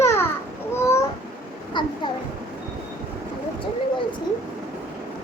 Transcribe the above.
না, ও কাঁদতে হবে না। তাদের জন্য বলছি।